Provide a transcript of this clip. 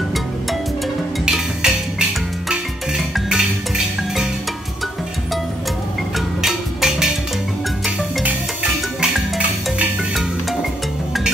(no speech)